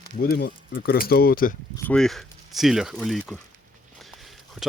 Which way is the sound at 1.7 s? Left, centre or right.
Centre.